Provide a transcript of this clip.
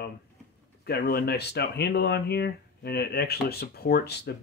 It's got a really nice stout handle on here, and it actually supports the